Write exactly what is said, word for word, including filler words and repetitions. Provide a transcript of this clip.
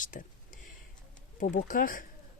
По боках.